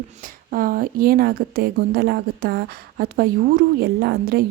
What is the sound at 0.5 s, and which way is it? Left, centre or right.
A woman's voice, right.